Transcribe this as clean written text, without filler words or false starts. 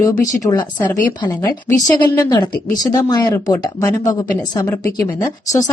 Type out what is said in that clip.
സ്വരൂപിച്ചിട്ടുള്ള survey ഫലങ്ങൾ വിശകലനം നടത്തി വിശദമായ റിപ്പോർട്ട് വനം വകുപ്പിന് സമർപ്പിക്കുമെന്ന്.